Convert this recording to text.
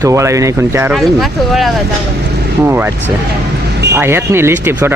તો વળાવી નાખ્યું ને ચારો કેમ? માથું વળાવવા જવાનું. શું વાત છે! આ હેતની લિસ્ટ.